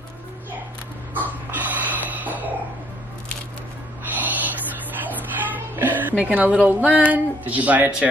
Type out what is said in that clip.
Making a little lunch. Did you buy a chair?